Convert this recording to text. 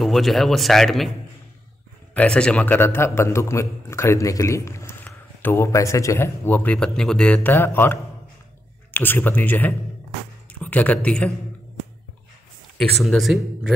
तो वो जो है वो साइड में पैसा जमा कर रहा था बंदूक में ख़रीदने के लिए। तो वो पैसा जो है वो अपनी पत्नी को दे देता है और उसकी पत्नी जो है वो क्या करती है, एक सुंदर सी।